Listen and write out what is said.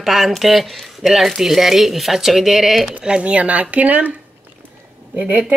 Stampante dell'Artillery, vi faccio vedere la mia macchina, vedete?